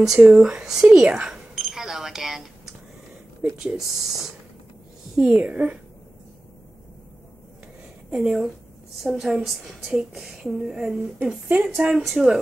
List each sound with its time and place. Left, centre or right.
0.0 s a woman's voice: centre
1.1 s cash register: centre
3.5 s a woman's voice: centre
5.4 s a woman's voice: centre
8.1 s a woman's voice: centre
11.4 s a woman's voice: centre
12.0 s speech: centre